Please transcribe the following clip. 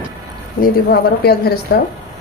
দিয়ে দিব আবারও পেঁয়াজ ভেরেস্তা।